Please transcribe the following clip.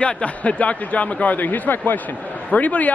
Got Dr. John MacArthur. Here's my question. For anybody